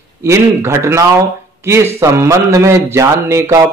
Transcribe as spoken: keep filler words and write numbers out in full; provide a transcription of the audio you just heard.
इन घटनाओं के संबंध में जानने का।